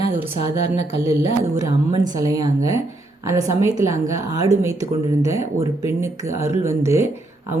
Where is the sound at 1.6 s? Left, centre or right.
Centre.